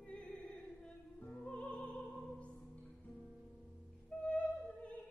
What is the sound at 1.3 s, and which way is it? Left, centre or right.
Music, centre.